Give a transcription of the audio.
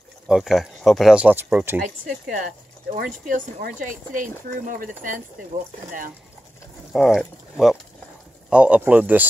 Okay. Hope it has lots of protein. I took the orange peels and orangeite today and threw them over the fence. They wolfed them down. All right. Well, I'll upload this